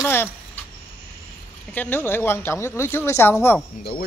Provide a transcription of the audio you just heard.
Nó em. Cái két nước là cái quan trọng nhất, lưới trước lưới sau luôn phải không? Đủ.